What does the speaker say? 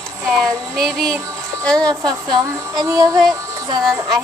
And maybe, I don't know if I'll film any of it, because then I